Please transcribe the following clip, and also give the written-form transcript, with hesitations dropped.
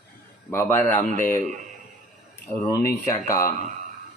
बाबा रामदेव रुणिचा का।